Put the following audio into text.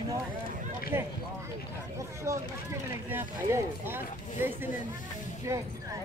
Okay, let's give an example. Jason and Jake.